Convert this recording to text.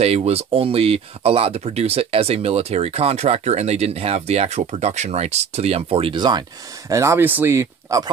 Was only allowed to produce it as a military contractor, and they didn't have the actual production rights to the M40 design. And obviously,